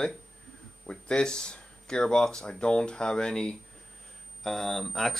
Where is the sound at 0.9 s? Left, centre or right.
Left.